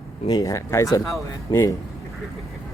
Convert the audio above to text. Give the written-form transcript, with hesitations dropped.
นี่ฮะ ใครสน เข้าไง นี่